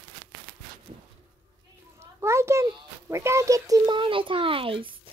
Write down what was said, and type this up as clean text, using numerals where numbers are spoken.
Lycan, we're gonna get demonetized.